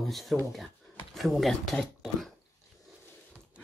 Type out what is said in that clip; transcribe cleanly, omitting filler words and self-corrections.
Fråga. Fråga 13.